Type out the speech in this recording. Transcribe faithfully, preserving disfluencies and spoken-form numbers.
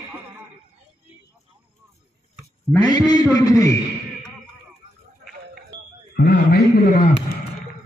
Nineteen twenty three. Anna, mic இல்லைண்ணா.